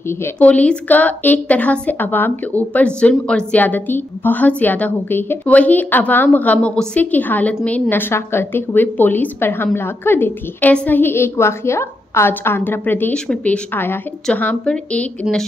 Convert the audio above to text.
है। पुलिस का एक तरह से अवाम के ऊपर जुल्म और ज्यादती बहुत ज्यादा हो गई है। वहीं अवाम गम गुस्से की हालत में नशा करते हुए पुलिस पर हमला कर देती है। ऐसा ही एक वाकया आज आंध्र प्रदेश में पेश आया है, जहां पर एक।